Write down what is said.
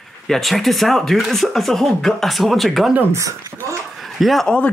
Yeah, check this out, dude. It's a whole bunch of Gundams. What? Yeah, all the